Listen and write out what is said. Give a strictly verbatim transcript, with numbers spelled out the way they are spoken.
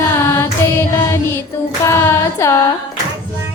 तेलनी तुपाचा.